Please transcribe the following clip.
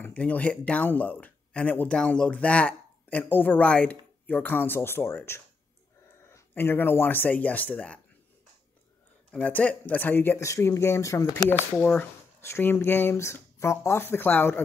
Then you'll hit download, and it will download that and override your console storage. And you're going to want to say yes to that. And that's it. That's how you get the streamed games from the PS4 streamed games from off the cloud of